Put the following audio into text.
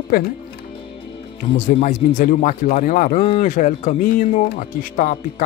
Né? Vamos ver mais minis ali, o McLaren laranja, El Camino, aqui está a picape.